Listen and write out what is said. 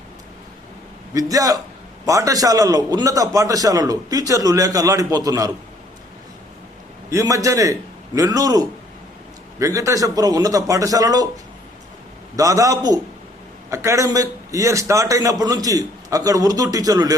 విద్యా పాఠశాలల్లో, ఉన్నత పాఠశాలల్లో టీచర్లు లేక అల్లాడిపోతున్నారు. ఈ మధ్యనే నెల్లూరు వెంకటేశపురం ఉన్నత పాఠశాలలో దాదాపు academic year start అయినప్పటి నుంచి అక్కడ ఉర్దూ టీచర్లు లేరు.